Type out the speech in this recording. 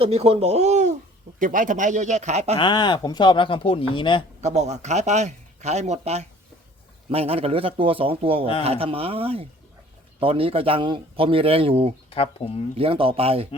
จะมีคนบอกโอ้เก็บไว้ทำไมเยอะแยะขายไป ผมชอบนะคำพูดอย่างนี้นะ ก็บอกว่าขายไป ขายหมดไป ไม่งั้นก็เหลือสักตัวสองตัวบอกขายทำไม ตอนนี้ก็ยังพอมีแรงอยู่ ครับผม เลี้ยงต่อไป